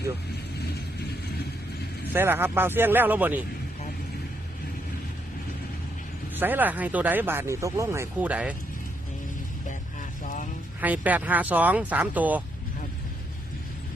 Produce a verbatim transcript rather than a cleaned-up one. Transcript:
อยู่ใส่ละครับบ่าวเสี่ยงแล้วแล้วบ่นี่ ครับ ใส่ละให้ตัวใดบาทนี่ตกลงให้คู่ใด แปดห้าสอง ให้แปดห้าสองสามตัว ครับ